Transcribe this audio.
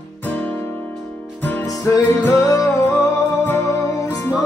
Say love.